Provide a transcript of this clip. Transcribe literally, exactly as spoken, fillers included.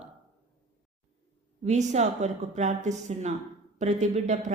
Visa కొరకు ప్రార్థిస్తున్న ప్రతి బిడ్డ.